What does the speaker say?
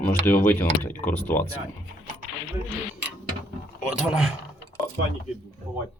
Можете його витягнути і користуватися. От вона.